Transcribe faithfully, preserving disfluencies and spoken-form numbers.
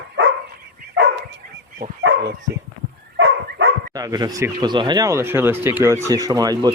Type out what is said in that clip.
О, молодці. Так, вже всіх позаганяв, лишились тільки оці, що мають бути.